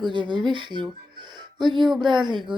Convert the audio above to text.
Nie wymyślił. No nie obrażaj go.